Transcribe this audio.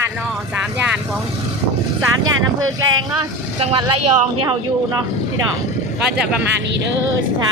เนาะสามย่านของ สามย่านอำเภอแกลงเนาะจังหวัดระยองที่เราอยู่เนาะพี่น้องก็จะประมาณนี้เด้อ